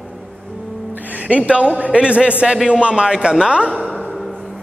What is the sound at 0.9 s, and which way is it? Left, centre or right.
A man's voice, right.